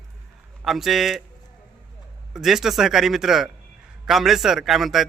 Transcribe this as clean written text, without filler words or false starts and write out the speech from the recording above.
आमचे ज्येष्ठ सहकारी मित्र कांबळे सर काय म्हणतायत.